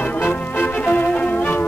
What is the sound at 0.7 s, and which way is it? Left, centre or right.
Music, left.